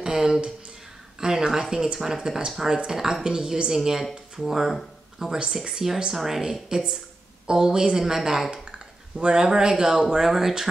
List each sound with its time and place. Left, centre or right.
0.0 s speech: centre
6.1 s a woman's voice: centre
8.7 s speech: right
10.0 s speech: centre